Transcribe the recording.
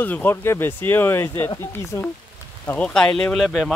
জোখতকৈ বেছিয়ে হৈ আহিছে, তিতিছো। আকৌ কাইলৈ বোলে বেমাৰ।